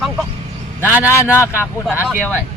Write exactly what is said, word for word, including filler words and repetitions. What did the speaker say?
કંકો. ના ના ના, કાકુ ના કહેવાય.